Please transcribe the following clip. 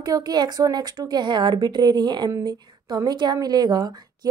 क्योंकि x1 x2 क्या है, आर्बिट्रेरी है m में, तो हमें क्या मिलेगा कि